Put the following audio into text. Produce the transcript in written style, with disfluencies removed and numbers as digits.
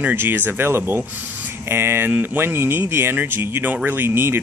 Energy is available, and when you need the energy, you don't really need it.